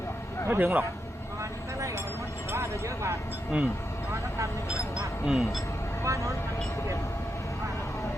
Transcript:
ไม่ถึงหรอก ประมาณใกล้ๆกับมันแต่ว่าจะเยอะกว่า อืม ประมาณสักตันหนึ่งนะผมว่า อืม ว่าโน้นมัน11